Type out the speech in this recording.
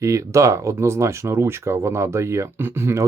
І да, однозначно, ручка, вона дає.